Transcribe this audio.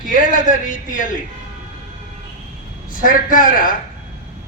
ಕೇಳದ ರೀತಿಯಲ್ಲಿ ಸರ್ಕಾರ.